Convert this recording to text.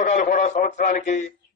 కూడా సంవత్సరానికి.